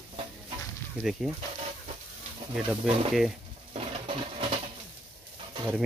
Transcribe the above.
ये देखिए, ये डब्बे इनके।